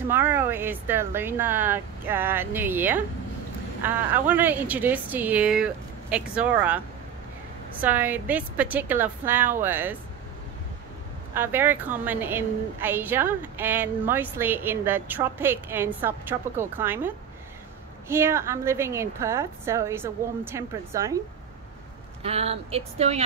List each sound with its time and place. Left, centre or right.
0.1 s a woman's voice: centre
7.8 s a woman's voice: centre
11.3 s a woman's voice: centre
22.2 s speech: right